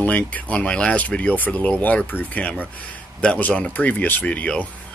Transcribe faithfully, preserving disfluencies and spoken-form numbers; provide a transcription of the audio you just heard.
Link on my last video for the little waterproof camera. That was on the previous video.